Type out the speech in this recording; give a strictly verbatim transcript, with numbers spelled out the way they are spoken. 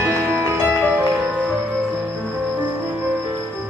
(no speech)